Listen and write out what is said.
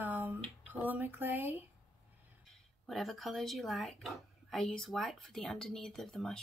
Polymer clay, whatever colors you like. I use white for the underneath of the mushroom.